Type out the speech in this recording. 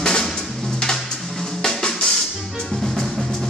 (no speech)